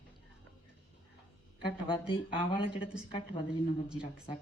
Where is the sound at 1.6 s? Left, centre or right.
Centre.